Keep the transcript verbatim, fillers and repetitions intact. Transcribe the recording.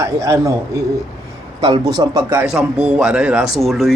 I, ano, i, talbos ang pagkaisang buwan ay nasuloy.